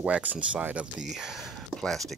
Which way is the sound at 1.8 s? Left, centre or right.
Centre.